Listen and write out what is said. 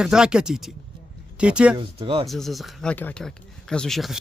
Ɣak a Titi. Titi. Ɣak, ɣak, ɣak. Qa zuciɣ.